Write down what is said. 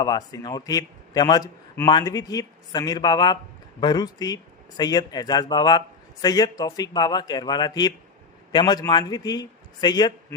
બાવા સિનોરથી તેમજ માંડવીથી સમીર બાવા, ભરૂચથી સૈયદ એજાઝ બાવા, સૈયદ તૌફિક બાવા કેરવાડાથી તેમજ માંડવીથી સૈયદ.